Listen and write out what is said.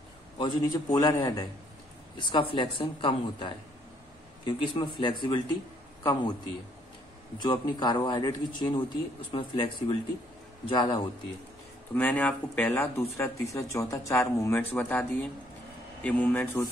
और जो नीचे पोलर हेड है इसका फ्लेक्शन कम होता है क्योंकि इसमें फ्लेक्सिबिलिटी कम होती है। जो अपनी कार्बोहाइड्रेट की चेन होती है उसमें फ्लेक्सिबिलिटी ज़्यादा होती है। तो मैंने आपको पहला, दूसरा, तीसरा, चौथा, चार मूवमेंट्स बता दिए। ये मूवमेंट्स होते।